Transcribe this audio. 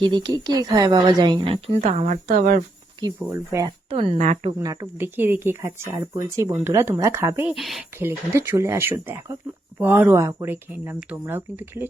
দেখিয়ে কে খায় বাবা জানি না, কিন্তু আমার তো আবার কি বলবো, এত নাটক নাটক দেখিয়ে দেখিয়ে খাচ্ছে। আর বলছি বন্ধুরা তোমরা খাবে, খেলে কিন্তু চলে আসো। দেখো বড় আ করে খেয়ে নিলাম, তোমরাও কিন্তু খেলে।